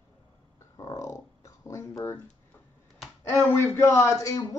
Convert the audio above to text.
Carl Klingberg. And we've got a